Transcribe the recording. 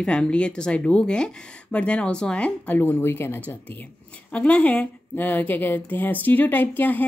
Family है, इतने सारे लोग हैं, but then also I am alone, वही कहना चाहती है। अगला है क्या कहते हैं, स्टीरियोटाइप क्या है?